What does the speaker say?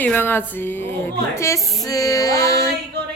유명하지. BTS. 와, 이거를.